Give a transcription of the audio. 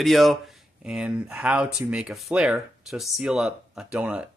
Video and how to make a flare to seal up a donut.